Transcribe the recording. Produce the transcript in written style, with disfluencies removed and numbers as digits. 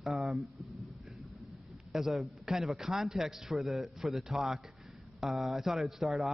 As a kind of a context for the talk, I thought I would start off.